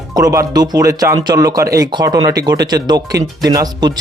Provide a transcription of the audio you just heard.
শুক্রবার দুপুরে চাঞ্চল্যকর এই ঘটনাটি ঘটেছে দক্ষিণ দিনাজপুর।